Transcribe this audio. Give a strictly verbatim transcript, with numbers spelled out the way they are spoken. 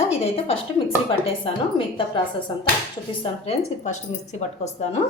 ఇదైతే first mixie పట్టేస్తాను, మిగతా process అంతా చూపిస్తాను ఫ్రెండ్స్. ఇది ఫస్ట్ మిక్సీ పట్టుకొస్తాను.